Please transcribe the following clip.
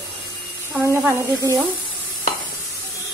সামান্য ফানি দি দিয়ুম।